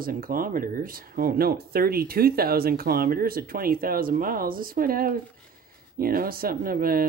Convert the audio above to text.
Kilometers. Oh no, 32,000 kilometers at 20,000 miles. This would have, you know, something of a